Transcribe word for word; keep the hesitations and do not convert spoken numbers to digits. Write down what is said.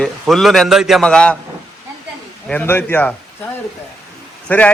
Full ನೆಂದೋಯ್ತ್ಯಾ ಮಗ, ನೆಂದೋಯ್ತ್ಯಾ? ಸರಿ.